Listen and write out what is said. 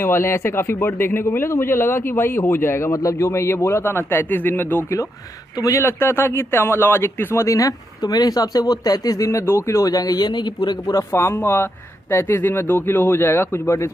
वाले हैं, ऐसे काफ़ी बर्ड देखने को मिले। तो मुझे लगा कि भाई हो जाएगा, मतलब जो मैं ये बोला था ना 33 दिन में 2 किलो, तो मुझे लगता था कि मतलब आज 31वां दिन है तो मेरे हिसाब से वो 33 दिन में 2 किलो हो जाएंगे। ये नहीं कि पूरे का पूरा फार्म 33 दिन में 2 किलो हो जाएगा, कुछ बर्ड।